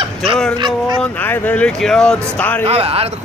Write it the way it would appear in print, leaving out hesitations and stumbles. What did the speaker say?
Трново, највеликиот стари. Абе, ајде да.